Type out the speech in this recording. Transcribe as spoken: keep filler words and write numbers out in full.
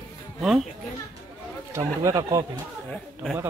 Hmm? Utamweka kofi. Utamweka.